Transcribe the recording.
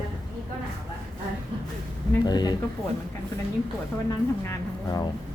นี่ก็หนาวละ นั่นคนนั้นก็ปวดเหมือนกันคนนั้นยิ่งปวดเพราะว่านั่งทำงานทั้งวัน เอา